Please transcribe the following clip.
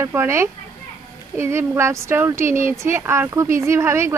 তারপরে এই যে গ্লাভসটা উল্টিয়ে নিয়েছি, আর খুব ইজিভাবে।